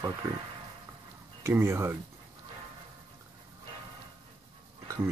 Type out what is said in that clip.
Fucker. Give me a hug. Come